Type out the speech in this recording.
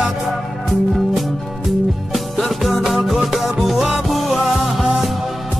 Terkenal kota buah-buahan.